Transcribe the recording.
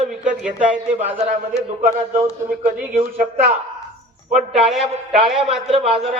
विकत घेता येते बाजारामध्ये, दुकानात जाऊन तुम्ही कधी घेऊ शकता, पण टाळ्या टाळ्या मात्र बाजारात.